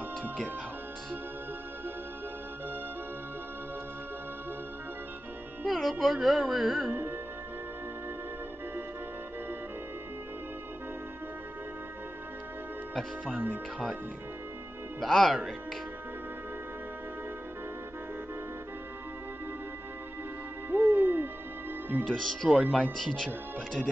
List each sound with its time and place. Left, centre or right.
5.7 s speech: centre
6.9 s music: right
12.9 s speech: centre
15.0 s speech: centre
20.7 s music: right
22.0 s speech: centre